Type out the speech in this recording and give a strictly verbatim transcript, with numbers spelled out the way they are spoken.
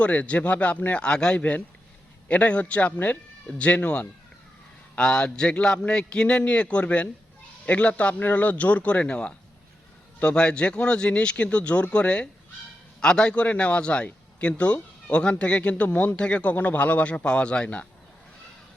করে যেভাবে আপনি আগাইবেন, এটাই হচ্ছে আপনার জেনুয়ান। আর যেগুলো আপনি কিনে নিয়ে করবেন, এগুলা তো আপনার হলো জোর করে নেওয়া। তো ভাই, যে কোনো জিনিস কিন্তু জোর করে আদায় করে নেওয়া যায়, কিন্তু ওখান থেকে কিন্তু মন থেকে কখনো ভালোবাসা পাওয়া যায় না।